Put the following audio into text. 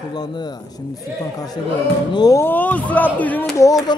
Kullandı. Şimdi Sultan karşıladı. Yunus yaptı hücumu doğrudan.